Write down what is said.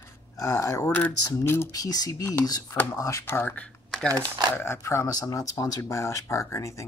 I ordered some new PCBs from OSHPark. Guys, I promise I'm not sponsored by OSHPark or anything.